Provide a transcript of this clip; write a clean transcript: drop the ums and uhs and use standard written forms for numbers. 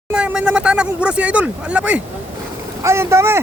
May namataan akong burasi, idol. Ang laki. Ay, ang dami.